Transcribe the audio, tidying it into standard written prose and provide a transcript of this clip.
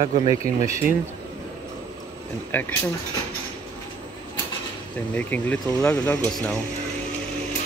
Lego making machine in action. They're making little Legos now.